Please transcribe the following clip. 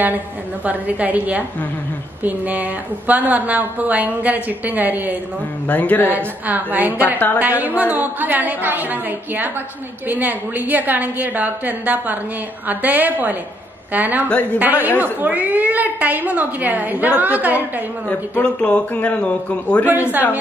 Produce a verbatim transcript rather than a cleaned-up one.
എന്ന് പറഞ്ഞിട്ട് കാര്യമില്ല. പിന്നെ ഉപ്പാന്ന് പറഞ്ഞാ ഉപ്പ ഭയങ്കര ചിട്ടും കാര്യമായിരുന്നു. ഭയങ്കര ആ ഭയങ്കര ടൈം നോക്കിയിട്ടാണ് ഭക്ഷണം കഴിക്കുക. പിന്നെ ഗുളികയൊക്കെ ആണെങ്കിൽ ഡോക്ടർ എന്താ പറഞ്ഞ് അതേപോലെ, കാരണം time full time നോക്കിയിട്ടാണ് എല്ലാ കാര്യവും ടൈം നോക്കിയിട്ട് എപ്പോഴും ക്ലോക്ക് ഇങ്ങനെ നോക്കും. ഒരു മിനിറ്റ്.